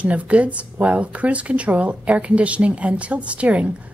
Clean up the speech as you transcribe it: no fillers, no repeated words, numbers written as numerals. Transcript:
Of goods, while cruise control, air conditioning, and tilt steering